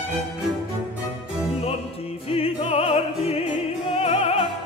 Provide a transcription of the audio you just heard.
Non ti fidar di me.